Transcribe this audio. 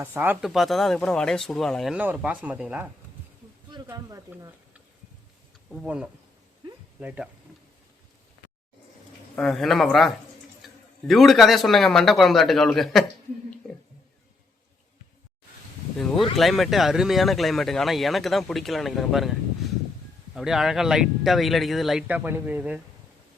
சாப்பிட்டு பார்த்தா தான் அதுக்கப்புறம் வடையை சுடுவாங்களாம். என்ன ஒரு பாசம் பார்த்தீங்களா? உப்பு இருக்கான்னு பார்த்தீங்கன்னா. உப்பு போடணும் லைட்டாக. என்னம்மா அப்புறம் டியூடு கதையை சொன்னாங்க, மண்டை குழம்பு தாட்டுக்கு அவளுக்கு. எங்கள் ஊர் கிளைமேட்டு அருமையான கிளைமேட்டுங்க. ஆனால் எனக்கு தான் பிடிக்கலன்னு நினைக்கிறேங்க. பாருங்கள், அப்படியே அழகாக லைட்டாக வெயில் அடிக்குது, லைட்டாக பனி பெய்யுது.